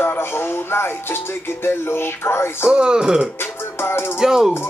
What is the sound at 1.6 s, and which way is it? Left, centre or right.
Music, left.